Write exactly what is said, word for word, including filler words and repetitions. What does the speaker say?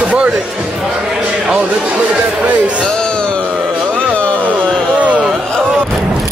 The verdict. Oh, look, look at that face. Uh, uh, uh.